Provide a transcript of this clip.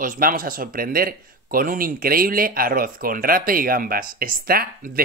Os vamos a sorprender con un increíble arroz con rape y gambas. Está